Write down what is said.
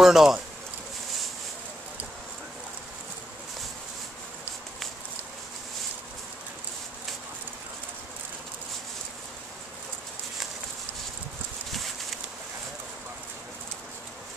Or not.